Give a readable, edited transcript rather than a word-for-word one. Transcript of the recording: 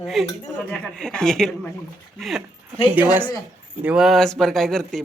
येईल. दिवसभर काय करते?